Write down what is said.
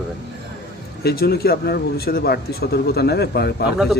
এর জন্য কি আপনারা ভবিষ্যতে বাড়তি সতর্কতা নেবে? আমরা তো।